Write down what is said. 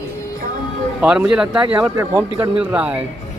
और मुझे लगता है कि यहाँ पर प्लेटफॉर्म टिकट मिल रहा है।